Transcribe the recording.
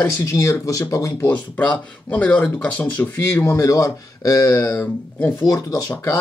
Esse dinheiro que você pagou imposto para uma melhor educação do seu filho, uma melhor conforto da sua casa.